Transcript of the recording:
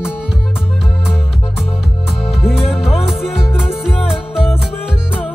Y en 200, 300 metros.